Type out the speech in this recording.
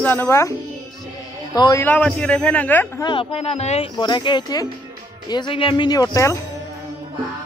जानोबा थ' लामाथिं ओरै फैनांगोन हो, फैनानै बरायके इथिं बेयो जोंनिया मिनि हटेल।